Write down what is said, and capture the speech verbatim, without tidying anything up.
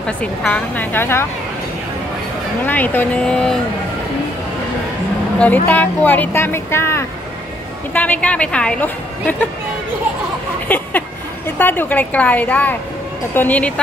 สินค้าข้างในเช้าเช้า ข้างล่างอีกตัวหนึ่ง แต่ลิต้ากลัวลิต้าไม่กล้า ลิต้าไม่กล้าไปถ่ายรูป ลิต้าดูไกลๆได้ แต่ตัวนี้ลิต้า